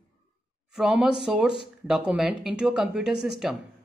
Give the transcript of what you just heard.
from a source document into a computer system.